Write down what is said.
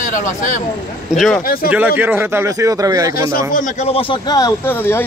Lo hacemos. Yo la quiero restablecida otra vez ahí como andaba. Esa forma que lo va a sacar a ustedes de ahí.